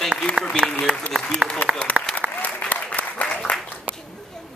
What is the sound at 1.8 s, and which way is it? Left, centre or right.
Applause, centre.